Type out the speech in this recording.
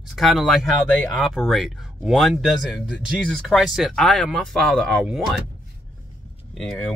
It's kind of like how they operate. One doesn't, Jesus Christ said, I and my Father are one. And